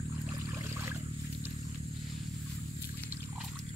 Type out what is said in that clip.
(no speech)